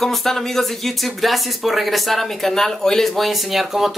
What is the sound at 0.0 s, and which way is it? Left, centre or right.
Speech, centre.